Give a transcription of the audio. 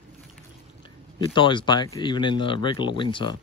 It dies back even in the regular winter.